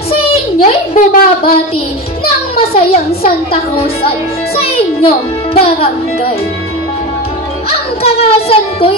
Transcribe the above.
Sa inyo'y bumabati ng masayang Santa Cruzan sa inyong barangay. Ang karasan ko'y